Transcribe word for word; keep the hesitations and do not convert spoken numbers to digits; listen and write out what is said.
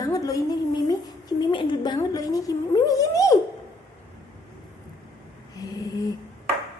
Banget loh ini si Mimi, si Mimi endut banget loh ini si Mimi ini. Hei.